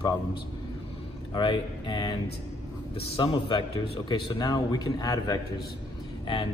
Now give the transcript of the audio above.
Problems. All right, and the sum of vectors. Okay, so now we can add vectors, and